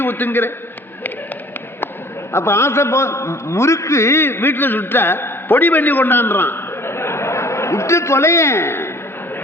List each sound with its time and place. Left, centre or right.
0.0 s a man's voice: left
2.3 s a man's voice: left